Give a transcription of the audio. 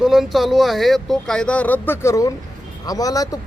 आंदोलन चालू आहे, तो कायदा रद्द करून आम्हाला तो.